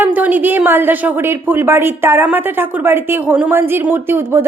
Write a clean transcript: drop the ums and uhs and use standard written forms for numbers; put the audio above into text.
ধ্বনি দিয়ে মালদা শহরের ফুলবাড়ির তারামাতা ঠাকুরবাড়িতে হনুমানজির মূর্তি উদ্বোধন।